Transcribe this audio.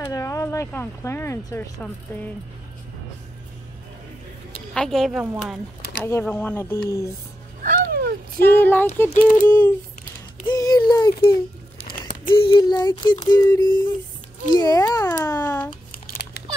They're all like on clearance or something. I gave him one. I gave him one of these. Do you like it, Duties? Do you like it? Do you like it, Duties? Yeah.